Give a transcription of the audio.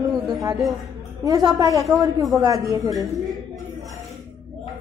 दिखा दो। ये सब के कवर क्यों बगा दिए फिर?